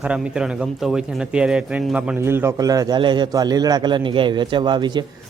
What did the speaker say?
ખરા મિત્રોને ગમતો હોય છે અને અત્યારે ટ્રેન્ડમાં પણ લીલો કલર ચાલે છે. તો આ લીલડા કલરની ગાય વેચવા આવી છે.